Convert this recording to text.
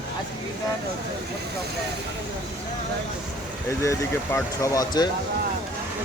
এই যে এদিকে পাট সব আছে।